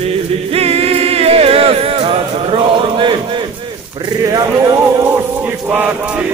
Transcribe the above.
Великие эскадроны Приамурских партий.